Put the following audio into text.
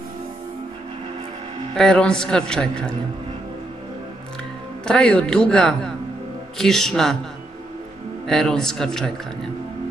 Peronska čekanja. Traju duga, kišna peronska čekanja.